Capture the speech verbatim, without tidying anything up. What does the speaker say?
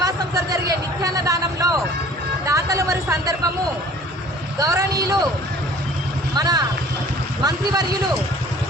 సంస్థ జరిగే నిత్యాన్నదానంలో దాతలు మరి సందర్భము గౌరవనీయులు మన మంత్రివర్యులు.